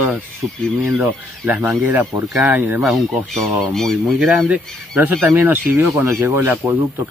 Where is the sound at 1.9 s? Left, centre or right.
Right.